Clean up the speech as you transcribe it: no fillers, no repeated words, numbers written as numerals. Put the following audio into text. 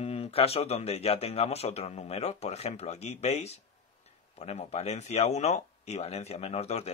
casos donde ya tengamos otros números. Por ejemplo, aquí veis, ponemos valencia 1 y valencia menos 2 de